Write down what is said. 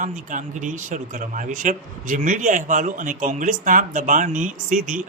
કામગીરી શરૂ કરવામાં આવી છે, જે મીડિયા અહેવાલો અને કોંગ્રેસના દબાણની સીધી.